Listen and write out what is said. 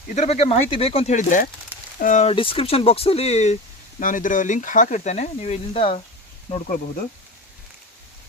ಇದರ ಬಗ್ಗೆ ಮಾಹಿತಿ ಬೇಕು ಅಂತ ಹೇಳಿದರೆ ಡಿಸ್ಕ್ರಿಪ್ಷನ್ ಬಾಕ್ಸಲ್ಲಿ ನಾನು ಇದರ ಲಿಂಕ್ ಹಾಕಿರ್ತೇನೆ, ನೀವು ಇಲ್ಲಿಂದ ನೋಡ್ಕೊಳ್ಬಹುದು.